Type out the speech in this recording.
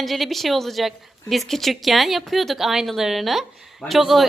Eğlenceli bir şey olacak. Biz küçükken yapıyorduk aynılarını. Çok.